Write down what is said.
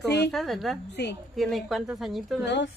Con usted, ¿verdad? Sí. ¿Tiene cuántos añitos? Dos.